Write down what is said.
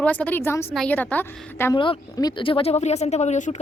असलं तरी एक्झाम्स नाही आहेत आता, त्यामुळं मी जेव्हा जेव्हा फ्री असेल तेव्हा व्हिडिओ शूट.